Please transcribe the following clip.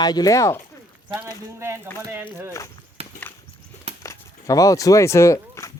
ายอยู่แล้ว สั่งให้ดึงแลนกับมาแลนเฮ้ย เขาว่าช่วยซื้อ